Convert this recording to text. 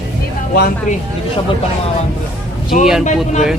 1.3. Negotiable pa ng mga 1.3. Gian Footwear.